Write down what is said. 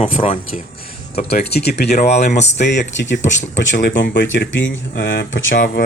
Фронті. Тобто, як тільки підірвали мости, як тільки почали бомбити Ірпінь, почав.